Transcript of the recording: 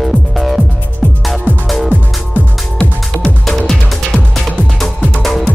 (no speech)